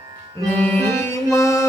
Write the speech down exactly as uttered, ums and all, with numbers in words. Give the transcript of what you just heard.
നീ.